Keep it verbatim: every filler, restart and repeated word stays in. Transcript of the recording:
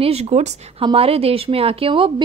Goods हमारे देश में आके वो।